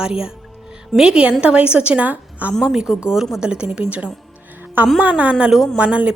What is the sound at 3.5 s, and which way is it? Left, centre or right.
A woman's voice, right.